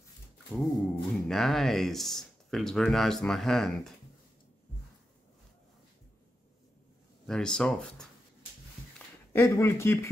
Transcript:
Ooh, nice. Feels very nice to my hand. Very soft. It will keep